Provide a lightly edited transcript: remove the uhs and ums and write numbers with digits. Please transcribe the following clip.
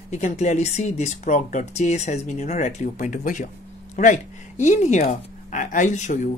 You can clearly see this proc.js has been, you know, rightly opened over here, right? In here, I'll show you.